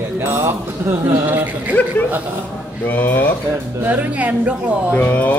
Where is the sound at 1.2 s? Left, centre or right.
Centre.